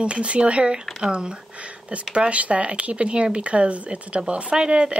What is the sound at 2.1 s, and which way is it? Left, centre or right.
Speech, right.